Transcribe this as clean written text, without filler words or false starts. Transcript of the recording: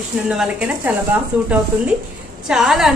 ఉన్న వాళ్ళకైనా చాలా బాగా సూట్ అవుతుంది. చాలా.